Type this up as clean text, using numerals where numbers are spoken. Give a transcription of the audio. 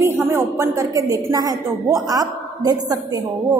हमें ओपन करके देखना है तो वो आप देख सकते हो। वो।